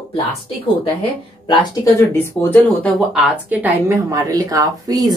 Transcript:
plastic होता है, plastic का जो डिस्पोजल होता है वो आज के टाइम में हमारे लिए काफी